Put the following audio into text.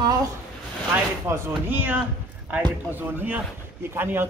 Auch eine Person hier, eine Person hier. Hier kann ich auch